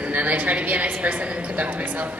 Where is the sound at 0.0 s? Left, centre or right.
Right.